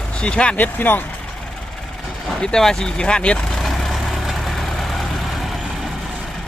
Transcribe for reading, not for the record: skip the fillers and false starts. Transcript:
ขี้คร้านเฮ็ดพี่น้อง คิดแต่ว่าขี้คร้านเฮ็ด